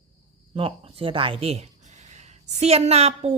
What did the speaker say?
เนาะเสียดายดิ เซียนนาปู